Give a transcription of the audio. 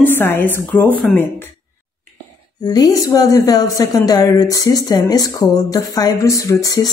In size grow from it. This well-developed secondary root system is called the fibrous root system.